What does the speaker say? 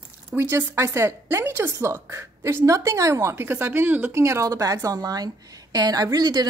I said, let me just look. There's nothing I want because I've been looking at all the bags online and I really didn't.